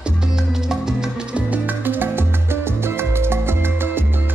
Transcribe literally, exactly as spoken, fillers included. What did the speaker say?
(no speech)